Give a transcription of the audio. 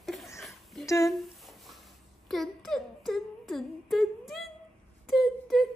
Dun. Dun, dun, dun, dun, dun, dun, dun.